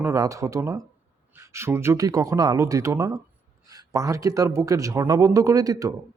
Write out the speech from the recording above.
রাত হতো না? সূর্য কি কখনো আলো দিত না? পাহাড় কি তার বুকের ঝর্ণা বন্ধ করে দিত?